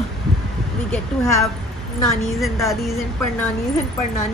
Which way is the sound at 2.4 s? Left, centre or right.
Centre.